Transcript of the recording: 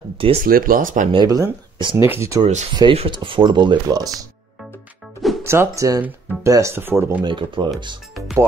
This lip gloss by Maybelline is NikkieTutorials' favorite affordable lip gloss. Top 10 best affordable makeup products.